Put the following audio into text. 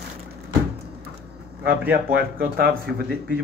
Abri a porta porque o Otávio Silva pediu.